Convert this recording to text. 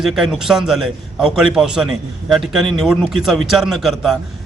जे काही नुकसान झालं आहे अवकाळी पावसाने, या ठिकाणी निवडणुकीचा विचार न करता.